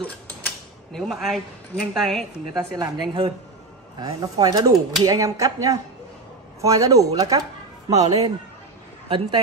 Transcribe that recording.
Nếu mà ai nhanh tay ấy, thì người ta sẽ làm nhanh hơn. Đấy, nó phòi ra đủ thì anh em cắt nhá. Phòi ra đủ là cắt, mở lên, ấn.